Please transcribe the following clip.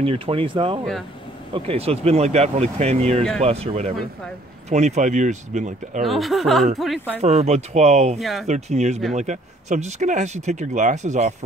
In your 20s now? Or? Yeah. Okay, so it's been like that for like 10 years plus or whatever. 25. 25 years it's been like that. Or No, 25. For about 12, 13 years it's been like that. So I'm just going to ask you to take your glasses off.